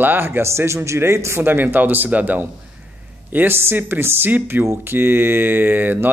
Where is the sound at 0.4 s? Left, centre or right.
Right.